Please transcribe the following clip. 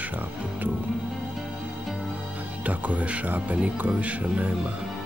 Šapu tu. Takove šape niko više nema.